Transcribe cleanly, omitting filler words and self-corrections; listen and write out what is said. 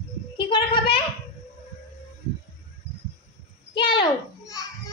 কি করে খাবে? কি হলো?